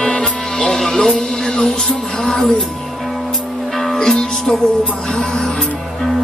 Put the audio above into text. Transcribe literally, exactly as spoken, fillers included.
On a lonely, lonesome highway east of Omaha.